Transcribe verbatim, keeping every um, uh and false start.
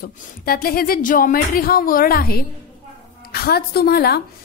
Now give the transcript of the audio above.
त्यातले हे जे जॉमेट्री हा वर्ड आहे, हाच तुम्हाला.